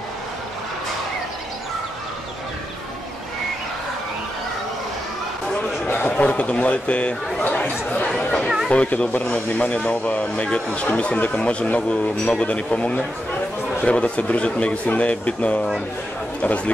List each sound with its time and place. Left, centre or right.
5.9 s a sound: left
6.1 s speech: left
8.2 s chatter: left
8.6 s speech: left